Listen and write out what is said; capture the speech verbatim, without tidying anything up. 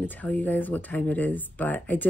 To tell you guys what time it is, but I did.